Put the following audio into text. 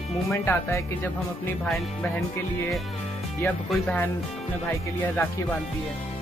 Moment आता है कि जब हम अपनी बहन के लिए या कोई बहन अपने भाई के लिए राखी बांधती है।